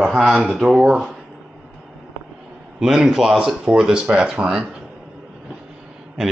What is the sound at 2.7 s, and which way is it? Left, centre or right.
Speech, centre.